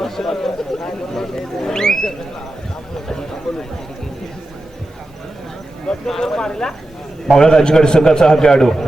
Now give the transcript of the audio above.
मावळा राजगड संघाचा हा खेळाडू.